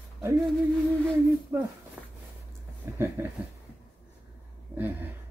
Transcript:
아이고, 아이고, 아이고, 이뻐.